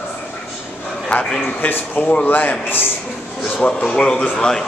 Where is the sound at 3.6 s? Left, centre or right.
Centre.